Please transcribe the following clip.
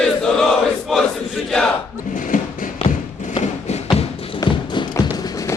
Здоровий спосіб життя!